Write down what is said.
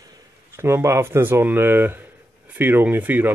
Skulle man bara haft en sån 4x4.